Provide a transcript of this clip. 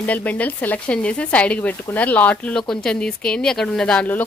Bundle bundle selection చేసి సైడ్కి పెట్టుకున్నారు. లాట్లలో కొంచెం తీసుకెళ్ళింది, అక్కడ ఉన్న దానిలో.